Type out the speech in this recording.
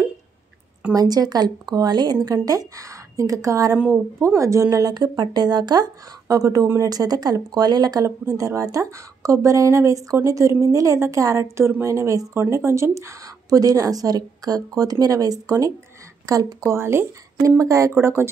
మంచిగా కలుపుకోవాలి. ఎందుకంటే ఇంకా కారము ఉప్పు జొన్నలకి పట్టేదాకా ఒక 2 మినిట్స్ అయితే కలుపుకోవాలి. ఇలా కలుపుకున్న తర్వాత కొబ్బరి అయినా వేసుకోండి తురిమింది, లేదా క్యారెట్ తురుమైనా వేసుకోండి. కొంచెం కొత్తిమీర వేసుకొని కలుపుకోవాలి. నిమ్మకాయ కూడా కొంచెం.